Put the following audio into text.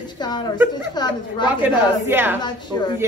StitchCon or StitchCon is rocking us. Yeah. I'm not sure.